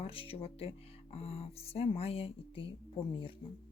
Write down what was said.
Все має йти помірно.